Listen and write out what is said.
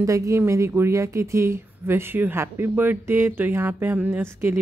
ज़िंदगी मेरी गुड़िया की थी wish you happy birthday. तो यहाँ पे हमने उसके लिए।